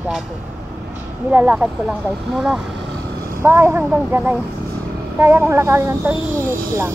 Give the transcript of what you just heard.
Dati. Nilalakad ko lang guys. Mula bahay hanggang dyan ay kaya kong lakarin ng 3 minutes lang.